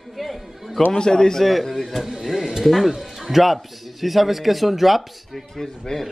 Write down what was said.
¿Cómo se dice? Se dice así. ¿Cómo? Drops. ¿Sí sabes qué son drops? ¿Qué quieres ver?